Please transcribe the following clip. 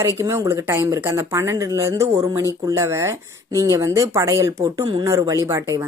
வரைக்குமே உங்களுக்கு டைம் இருக்குது. அந்த 12லேருந்து 1 மணிக்குள்ளவ நீங்கள் வந்து படையல் போட்டு முன்னோர் வழிபாட்டை.